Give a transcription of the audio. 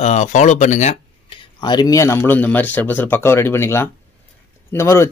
Follow பண்ணுங்கள். அருமையாக நம்மளும் இந்த மாதிரி ஸ்டெபிலைசர் பக்காவாக ரெடி பண்ணிக்கலாம். இந்த மாதிரி ஒரு